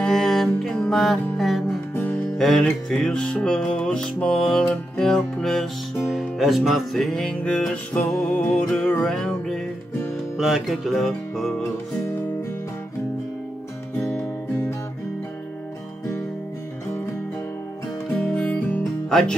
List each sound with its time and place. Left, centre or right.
0.0 s music: centre
2.0 s music: centre
2.2 s music: centre
10.3 s music: centre
18.2 s music: centre
19.0 s speech: centre